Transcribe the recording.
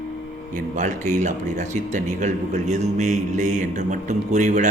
என் வாழ்க்கையில் அப்படி ரசித்த நிகழ்வுகள் எதுவுமே இல்லை என்று மட்டும் கூறிவிட.